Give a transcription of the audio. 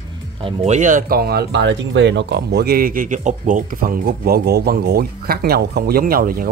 Đấy, mỗi con 309V nó có mỗi cái ốp gỗ, cái phần gỗ gỗ vân gỗ khác nhau, không có giống nhau được nha.